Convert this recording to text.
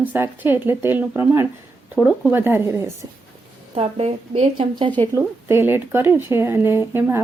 શાક છે એટલે તેલનું પ્રમાણ થોડુંક વધારે રહેશે. તો આપણે 2 ચમચા જેટલું તેલ એડ કર્યું છે અને એમાં.